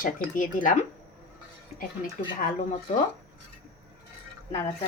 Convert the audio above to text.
সাথে দিয়ে দিলাম। এখন একটু ভালো মতো নাড়াচাড়া।